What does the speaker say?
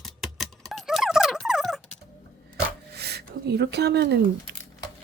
여기 이렇게 하면은.